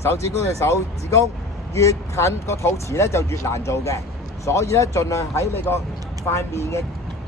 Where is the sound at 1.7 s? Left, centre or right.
Left.